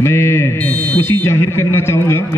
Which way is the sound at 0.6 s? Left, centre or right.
Centre.